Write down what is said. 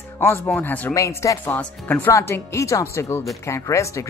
Osbourne has remained steadfast, confronting each obstacle with characteristic